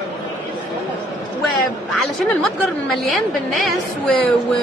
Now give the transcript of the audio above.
وعلشان المتجر مليان بالناس.